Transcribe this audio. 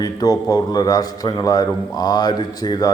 Veto പവറുള്ള രാഷ്ട്രങ്ങളായാലും ആര് ചെയ്താലും.